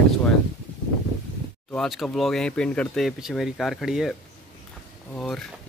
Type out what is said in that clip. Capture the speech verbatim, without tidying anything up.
Oil. तो आज का व्लॉग यहीं पे एंड करते हैं। पीछे मेरी कार खड़ी है और।